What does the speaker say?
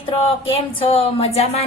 મિત્રો, કેમ છો? મજામાં?